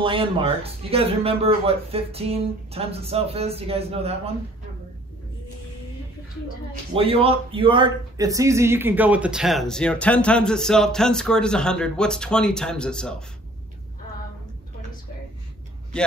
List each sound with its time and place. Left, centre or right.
0.0 s speech: centre
6.7 s speech: centre